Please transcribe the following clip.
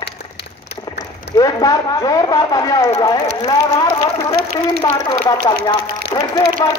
एक बार जोरदार तालियां हो जाए, लगातार वक्त से 3 बार जोरदार तालियां, फिर से एक बार।